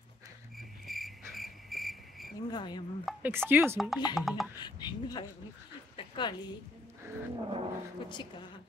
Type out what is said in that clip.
வெங்காயம். Excuse me. வெங்காயம், தக்காளி, கொச்சிக்காய்.